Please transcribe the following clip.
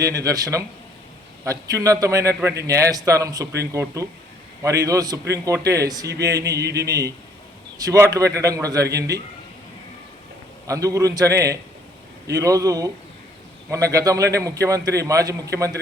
నిదర్శనం. అత్యున్నతమైనటువంటి న్యాయస్థానం సుప్రీంకోర్టు. మరి ఈరోజు సుప్రీంకోర్టే సిబిఐని, ఈడీని చివాట్లు పెట్టడం కూడా జరిగింది. అందుగురించనే ఈరోజు మొన్న గతంలోనే మాజీ ముఖ్యమంత్రి.